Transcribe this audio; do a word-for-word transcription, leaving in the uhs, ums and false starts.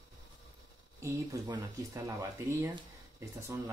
Y pues bueno, aquí está la batería. Estas son las